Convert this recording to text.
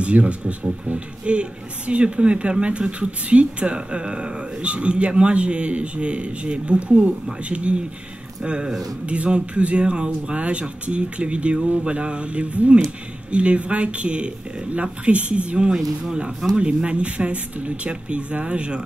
À ce qu'on se rencontre. Et si je peux me permettre tout de suite, moi j'ai beaucoup, j'ai lu, disons, plusieurs ouvrages, articles, vidéos, voilà, de vous, mais il est vrai que la précision et disons vraiment les manifestes de Tiers Paysage.